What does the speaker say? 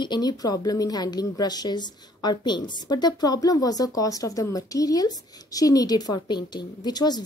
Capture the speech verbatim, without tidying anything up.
Any problem in handling brushes or paints, but the problem was the cost of the materials she needed for painting, which was.